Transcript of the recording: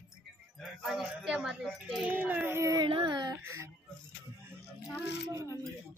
ಅದಿಷ್ಟೇ ಮತ್ತೆ ಇಷ್ಟೇ. ಹೇಳ.